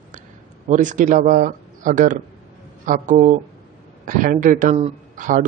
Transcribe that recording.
और इसके अलावा अगर आपको hand written hard